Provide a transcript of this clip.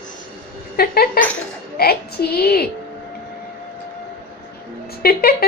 ଏ ଛି।